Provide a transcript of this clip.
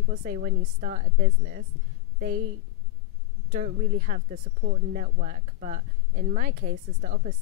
People say when you start a business, they don't really have the support network, but in my case, it's the opposite.